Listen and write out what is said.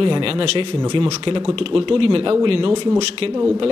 يعني أنا شايف انه في مشكلة، كنت قلت لي من الأول ان هو في مشكلة وبلاش.